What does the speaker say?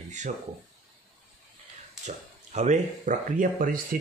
શકો. ચાલો, હવે પ્રક્રિયા પરિસ્થિતિ.